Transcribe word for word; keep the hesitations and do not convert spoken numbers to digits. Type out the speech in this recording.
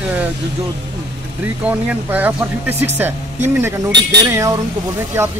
जो, जो draconian F R fifty six है, तीन महीने का नोटिस दे रहे हैं और उनको बोल रहे हैं कि आपकी।